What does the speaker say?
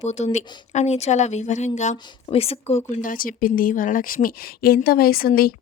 పోతుంది అని చాలా వివరంగా విసుక్కోకుండా చెప్పింది వరలక్ష్మి. ఎంత వయసుంది?